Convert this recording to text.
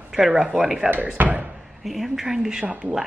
try to ruffle any feathers, but I am trying to shop less.